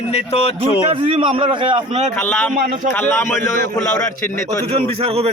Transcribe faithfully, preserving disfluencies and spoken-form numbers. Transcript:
চিহ্নিত চোর। দুইটা যদি মামলা রাখে আপনারা কালাম মানুষ আছে, কালাম হইল কুলাউড়ার চিহ্নিত চোর। অতজন বিচার করবেন।